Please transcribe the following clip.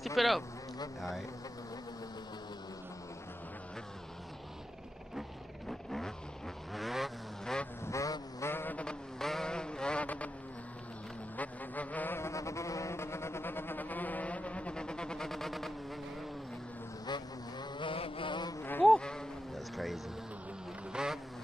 Keep it up. All right. Woo! That's crazy.